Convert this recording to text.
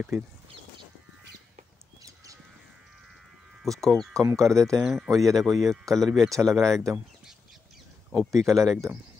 फिर उसको कम कर देते हैं। और ये देखो ये कलर भी अच्छा लग रहा है एकदम ओपी कलर एकदम।